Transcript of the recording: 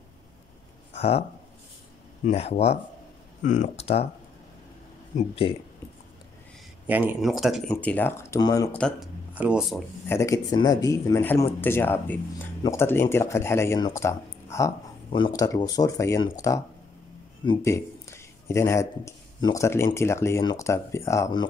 A نحو النقطة B، يعني نقطة الانطلاق ثم نقطة الوصول. هذا كيتسمى بالمنحى المتجه AB. نقطة الانطلاق في هذه الحالة هي النقطة A، ونقطة الوصول فهي النقطة B. إذا هاد نقطة الانطلاق اللي هي النقطة A.